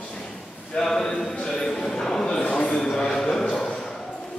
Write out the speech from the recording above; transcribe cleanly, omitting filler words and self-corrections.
Ja, ik zei. Andere.